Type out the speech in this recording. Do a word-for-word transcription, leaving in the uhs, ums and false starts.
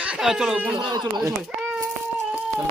চলো বন্ধুরা, চলো সবাই।